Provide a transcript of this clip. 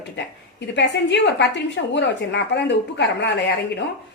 விட்டுட்டேன். இது பிசைஞ்சு ஒரு 10 நிமிஷம் ஊற வச்சிடலாம். அப்பதான் அந்த உப்பு காரம்லாம் அதில் இறங்கிடும்.